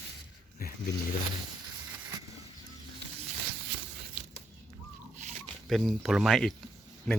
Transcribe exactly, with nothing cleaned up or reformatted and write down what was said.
เนี่ยบินหนีไปแล้ว เป็นผลไม้อีกหนึ่ง